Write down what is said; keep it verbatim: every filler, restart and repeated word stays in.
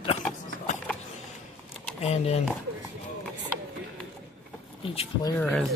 And then each player has